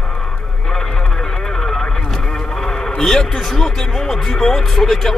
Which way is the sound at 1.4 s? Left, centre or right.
Centre.